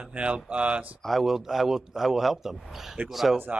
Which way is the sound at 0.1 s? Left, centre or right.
Right.